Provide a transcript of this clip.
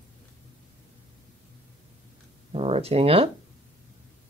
Rotating up.